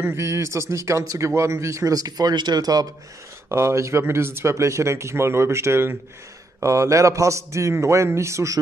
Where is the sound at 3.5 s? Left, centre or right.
Right.